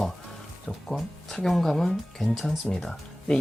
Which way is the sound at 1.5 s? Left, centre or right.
Centre.